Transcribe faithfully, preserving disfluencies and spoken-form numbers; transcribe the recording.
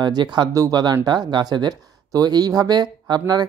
যে খাদ্য উপাদানটা গাছেদের। তো এইভাবে আপনারা।